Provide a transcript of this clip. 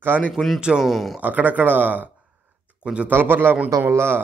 కానీ కొంచెం అక్కడక్కడ కొంచెం తలపరలాగా ఉండటం వల్ల.